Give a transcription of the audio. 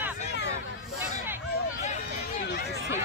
She was just taking.